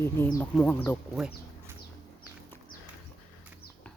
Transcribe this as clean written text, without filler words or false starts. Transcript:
นี้มะม่วงดกเว้ย